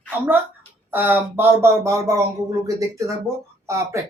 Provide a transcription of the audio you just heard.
আমরা বারবার বারবার অঙ্কগুলোকে দেখতে থাকবো, প্র্যাকটিস।